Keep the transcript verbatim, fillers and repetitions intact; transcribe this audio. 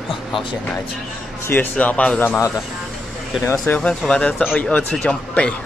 好险来！七月四号八的妈的，九点二十六分出发的这二一二次将北。